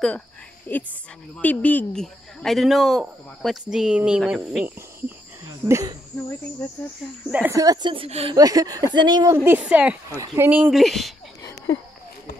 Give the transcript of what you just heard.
It's tibig. I don't know what's the name. Like a fig. No, I think that's not What's the name of this, sir? In English.